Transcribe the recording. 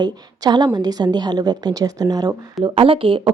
చాలా మంది సందేహాలు వ్యక్తం చేస్తున్నారు. అలాగే.